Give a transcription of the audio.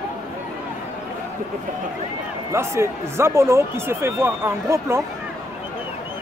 Là, c'est Zabolo qui se fait voir en gros plan.